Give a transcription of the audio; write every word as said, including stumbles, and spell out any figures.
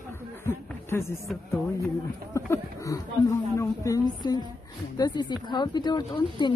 Das ist so teuer. neunundfünfzig. Das ist, ich habe dort unten.